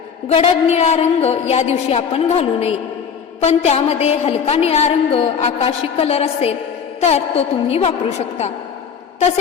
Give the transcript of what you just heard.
गडद निळा रंग या दिवशी आपण घालू नये, पण त्यामध्ये हलका निळा रंग, आकाशी कलर असेल तर तो तुम्ही वापरू शकता. तसेच.